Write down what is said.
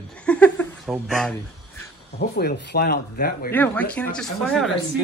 His whole body. Well, hopefully it'll fly out that way. Yeah, why can't it just fly out? I see.